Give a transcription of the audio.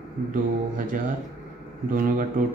2000, दोनों का टोटल।